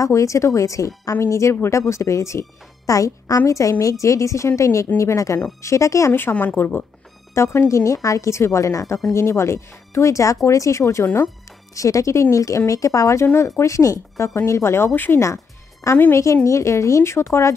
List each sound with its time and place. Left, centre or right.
0.0 s speech: left
6.3 s a woman's voice: left
7.3 s speech: left
15.1 s music: left
16.1 s speech: left